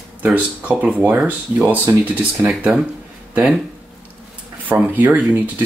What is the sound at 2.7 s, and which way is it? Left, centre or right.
Speech, centre.